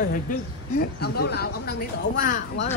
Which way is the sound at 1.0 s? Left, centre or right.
Left.